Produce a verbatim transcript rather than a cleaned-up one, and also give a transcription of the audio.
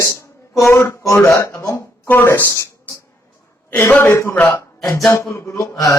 Cold, colder এবং coldest. এইভাবে তোমরা এক্সাম্পল গুলো।